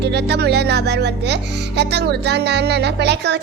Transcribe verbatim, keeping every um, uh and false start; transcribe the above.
ரத்தம் உள்ள நபர் வந்து ரத்தம் கொடுத்து அந்த அண்ணனை பிழைக்க.